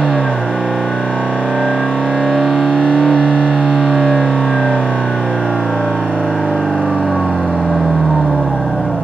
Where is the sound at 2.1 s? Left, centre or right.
Centre.